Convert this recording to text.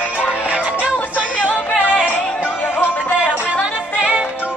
I know what's on your brain. You're hoping that I will understand.